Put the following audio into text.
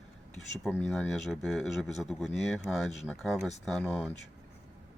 Jakieś przypominanie, żeby za długo nie jechać, że na kawę stanąć.